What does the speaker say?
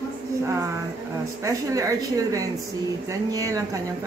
Especially our children, si Daniel, ang kanyang